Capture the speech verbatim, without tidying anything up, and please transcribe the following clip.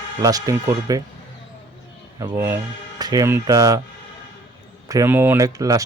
Lasting করবে এবং ফ্রেমটা ফ্রেমও অনেক লাস্ট।